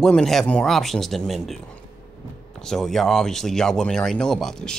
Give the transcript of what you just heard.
Women have more options than men do. So y'all obviously, y'all women already know about this.